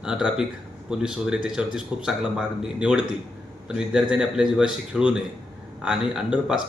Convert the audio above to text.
Traffic police वगैरे त्याच्यावरतीच खूप चांगला मार्ग निवडतील. पण विद्यार्थ्यांनी आपल्या जीवाशी खेळू नये आणि अंडरपास.